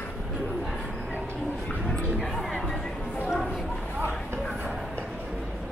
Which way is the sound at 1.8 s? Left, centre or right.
Centre.